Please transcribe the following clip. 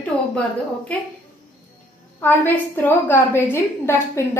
ಹೋಗ್ಬಾರ್ದು. Okay, always throw garbage in dustbin.